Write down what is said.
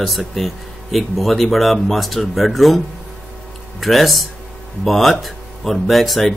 सकते हैं। एक बहुत ही बड़ा master bedroom, dress, bath और बैक साइड।